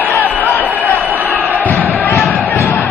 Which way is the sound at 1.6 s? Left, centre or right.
Left.